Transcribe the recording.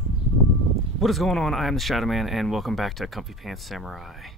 What is going on? I am the Shadow Man, and welcome back to Comfy Pants Samurai.